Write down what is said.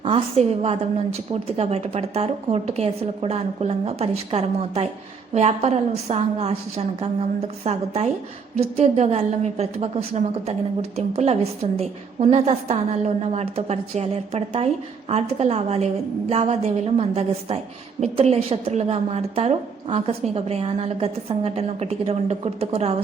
ఆస్తి వివాదం నుంచి పూర్తిగా బయటపడతారు. కోర్టు కేసులు కూడా అనుకూలంగా పరిష్కారం అవుతాయి. వ్యాపారాలు ఉత్సాహంగా, ఆశాజనకంగా ముందుకు సాగుతాయి. వృత్తి ఉద్యోగాల్లో మీ ప్రతిభకు, శ్రమకు తగిన గుర్తింపు లభిస్తుంది. ఉన్నత స్థానాల్లో ఉన్న వారితో పరిచయాలు ఏర్పడతాయి. ఆర్థిక లావాదేవీలు మందగిస్తాయి. మిత్రులే శత్రులుగా మారుతారు. ఆకస్మిక ప్రయాణాలు, గత సంఘటనలు ఒకటికి రెండు గుర్తుకు.